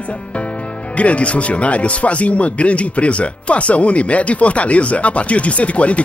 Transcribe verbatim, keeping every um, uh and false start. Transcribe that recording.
Grandes funcionários fazem uma grande empresa. Faça Unimed Fortaleza. A partir de cento e quarenta e